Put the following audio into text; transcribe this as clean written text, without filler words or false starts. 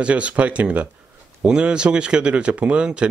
안녕하세요, 스파이크입니다. 오늘 소개시켜드릴 제품은